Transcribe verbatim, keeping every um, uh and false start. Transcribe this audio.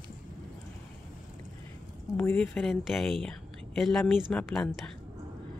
Muy diferente a ella. Es la misma planta.